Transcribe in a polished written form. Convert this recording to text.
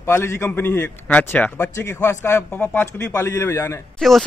पार्ले जी company है एक। अच्छा। तो बच्चे की ख्वाहिश का है, पापा 5 को दी पार्ले जी लेवे जाने। से वो।